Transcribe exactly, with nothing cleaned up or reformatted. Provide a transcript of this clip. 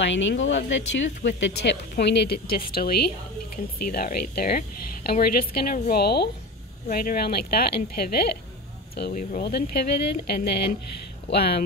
Line angle of the tooth with the tip pointed distally. You can see that right there. And we're just gonna roll right around like that and pivot. So we rolled and pivoted, and then um,